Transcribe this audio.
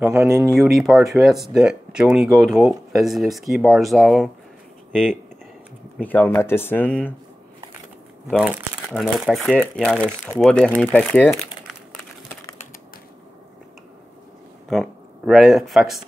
Donc, on a une UD Portraits de Johnny Gaudreau, Vasilevskiy, Barzal et Michael Matheson. Donc, un autre paquet. Il en reste trois derniers paquets. Donc, Red